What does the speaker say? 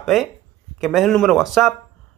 ¿eh? Que me deje el número de WhatsApp.